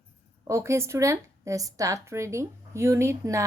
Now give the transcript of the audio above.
Okay student, let's start reading Unit 9.